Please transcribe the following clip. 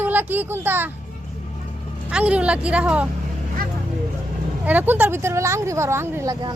OLA কি কোনটা আংরি OLA কি রাহ এটা কোনটার ভিতর বেলা আংরি বারো আংরি লাগে।